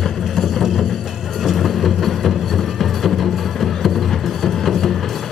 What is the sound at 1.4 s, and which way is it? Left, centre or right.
Music, centre.